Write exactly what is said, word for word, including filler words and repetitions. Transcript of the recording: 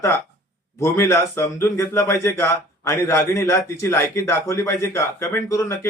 आता भूमीला समजून घेतला पाहिजे का आणि रागिणीला तिची लायकी दाखवली पाहिजे का? कमेंट करून नक्की.